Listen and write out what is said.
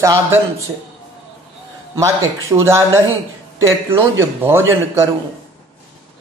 સાધન છે, માટે ક્ષુધા નહીં તેટલું જ ભોજન કરવું.